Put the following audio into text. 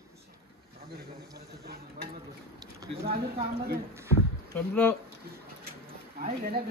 संपलं.